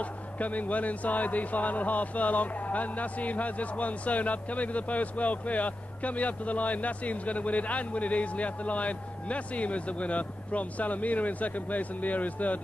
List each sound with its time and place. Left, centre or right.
0.0 s speech: left